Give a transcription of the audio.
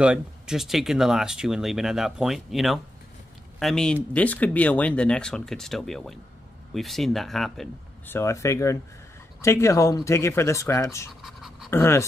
Good. Just taking the last two and leaving at that point, you know? I mean, this could be a win. The next one could still be a win. We've seen that happen. So I figured, take it home, take it for the scratch.